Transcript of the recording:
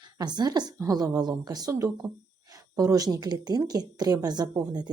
А зараз головоломка судоку. Порожні клітинки треба заповнити.